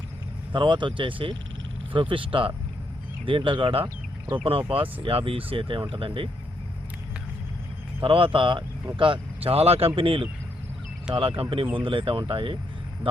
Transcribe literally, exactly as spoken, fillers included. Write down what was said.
తర్వాత వచ్చేసి ప్రొఫిస్టార్, దీంట్లో కూడా ప్రొపనోపాస్ యాభై ఈసీ అయితే ఉంటుందండి. తర్వాత ఇంకా చాలా కంపెనీలు చాలా కంపెనీ మందులు అయితే ఉంటాయి.